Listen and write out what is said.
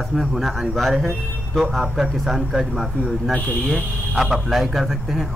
में होना अनिवार्य है, तो आपका किसान कर्ज माफ़ी योजना के लिए आप अप्लाई कर सकते हैं।